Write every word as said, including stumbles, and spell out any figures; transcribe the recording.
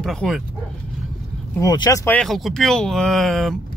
Проходит. Вот, сейчас поехал, купил э,